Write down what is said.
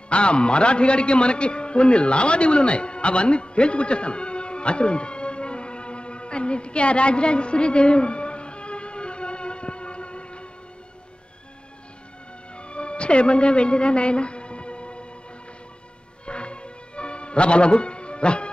ఆ మరాఠీ గాడికి మనకి కొన్ని లావాదేవీలు ఉన్నాయి, అవన్నీ తేల్చుకొచ్చేస్తాను. ఆశీర్వదించండి. అన్నిటికీ ఆ రాజరాజేశ్వరి దేవి. క్షేమంగా వెళ్ళిరా నాయన. రా బాబాబు రా.